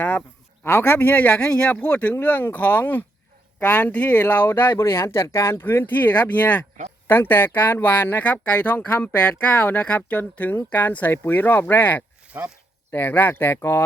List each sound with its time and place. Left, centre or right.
0.6 s speech: left
12.3 s speech: right
13.1 s speech: left